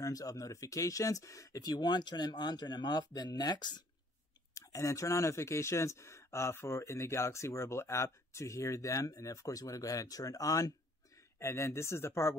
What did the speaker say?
Terms of notifications. If you want, turn them on, turn them off, then next. And then turn on notifications for in the Galaxy Wearable app to hear them. And of course, you want to go ahead and turn on. And then this is the part